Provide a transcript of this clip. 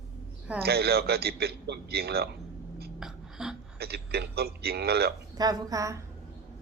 ค่ะ ใกล้แล้วก็สิเป็นความจริงแล้ว ก็สิเป็นความจริงมาแล้ว ค่ะปู่ค่ะ